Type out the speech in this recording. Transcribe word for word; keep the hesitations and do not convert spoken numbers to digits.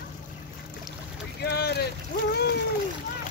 We got it! Woohoo!